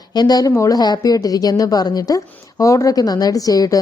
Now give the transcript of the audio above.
എന്തായാലും മോള് ഹാപ്പി ആയിട്ടിരിക്കുമെന്ന് പറഞ്ഞിട്ട് ഓർഡറൊക്കെ നന്നായിട്ട് ചെയ്യട്ടോ.